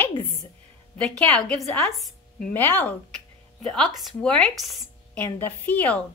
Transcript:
Eggs. The cow gives us milk. The ox works in the field.